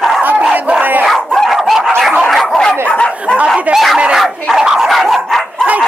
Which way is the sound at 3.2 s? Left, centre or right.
Right.